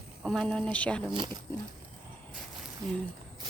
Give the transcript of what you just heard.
Umano na siya, lumiit na. Yan.